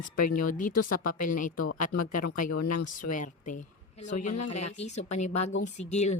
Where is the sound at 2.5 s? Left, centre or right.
Left.